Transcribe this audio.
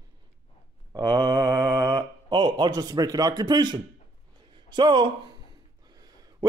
Oh, I'll just make an occupation. So,